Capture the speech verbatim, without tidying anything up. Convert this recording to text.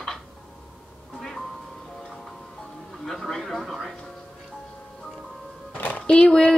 Y voy a